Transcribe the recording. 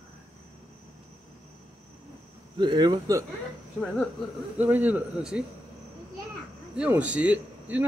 Look, Ava, look. Come here, look, look, look, look right there, look, look, see? Yeah. You don't see it. You're not.